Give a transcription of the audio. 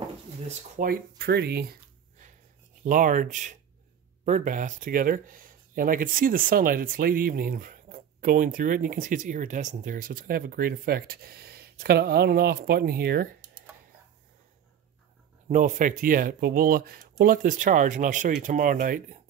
This quite pretty large bird bath together, and I could see the sunlight. It's late evening going through it, and you can see it's iridescent there, so it's going to have a great effect. It's got an on and off button here. No effect yet, but we'll let this charge, and I'll show you tomorrow night.